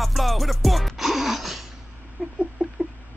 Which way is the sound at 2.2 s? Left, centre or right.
Centre.